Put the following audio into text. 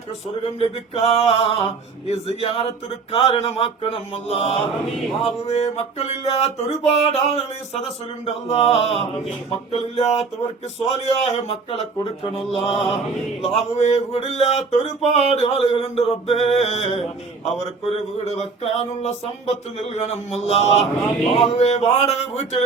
സ്വർഗം ലഭിക്കാ ഈ സിയാറത്തൊരു കാരണമാക്കണം അല്ലാ. അല്ലാഹുവേ, മക്കളില്ലാത്ത ഒരുപാട് ആളുകൾ ഈ സദസ്സിലുണ്ട് അല്ലാ. മക്കളില്ലാത്തവർക്ക് സ്വാലിയായ മക്കളെ കൊടുക്കണല്ല. അല്ലാഹുവേ, വീടില്ലാത്ത ഒരുപാട് ആളുകളുണ്ട് റബ്ബേ, അവർക്കൊരു വീട് വെക്കാനുള്ള സമ്പത്ത് നൽകണം അല്ലാ. അല്ലാഹുവേ, വാടക വീട്ടിൽ.